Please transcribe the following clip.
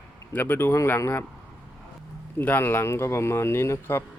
เดี๋ยวไปดูข้างหลังนะครับ ด้านหลังก็ประมาณนี้นะครับ